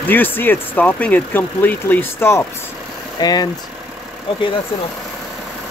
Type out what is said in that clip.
Do you see it stopping? It completely stops. And okay, that's enough.